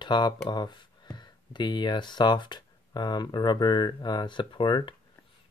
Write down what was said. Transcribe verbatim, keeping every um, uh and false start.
top of the uh, soft um, rubber uh, support.